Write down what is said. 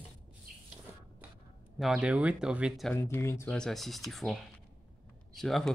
Now the width of it has been given to us as 64. So f